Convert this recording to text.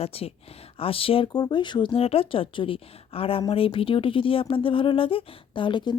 আছে। আর শেয়ার করবো এই সজনে ডাঁটার চচ্চড়ি। আর আমার এই ভিডিওটি যদি আপনাদের ভালো লাগে তাহলে কিন্তু।